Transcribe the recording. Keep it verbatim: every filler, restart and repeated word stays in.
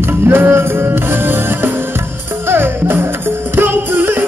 Yeah. Hey, don't believe.